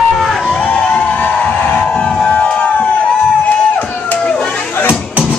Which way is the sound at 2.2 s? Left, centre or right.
Left.